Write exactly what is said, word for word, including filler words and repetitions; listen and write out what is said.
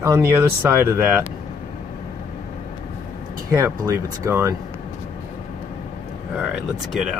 On the other side of that. Can't believe it's gone. All right, let's get out.